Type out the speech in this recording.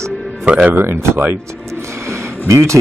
forever in flight. Beauty.